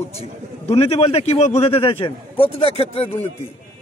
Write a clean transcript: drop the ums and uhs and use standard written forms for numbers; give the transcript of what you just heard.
দুর্নীতি বলতে কি বোঝাতে চাইছেন? প্রতিটা ক্ষেত্রে দুর্নীতি।